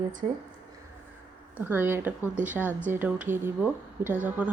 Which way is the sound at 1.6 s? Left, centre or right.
Centre.